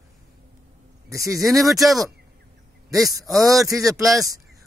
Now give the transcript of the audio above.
This is inevitable. This earth is a place.